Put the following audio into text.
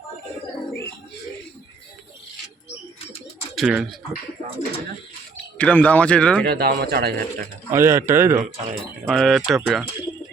ঠিক আছে। কিরম দাম আছে এটার? এটার দাম আছে 2500 টাকা। 2500 টাকা, তাই তো? 2500 টাকা। 2500 টাকা পেয়ার।